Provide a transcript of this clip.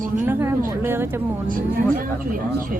มุนนะคะหมุนเรือก็จะหมุน 注意安全。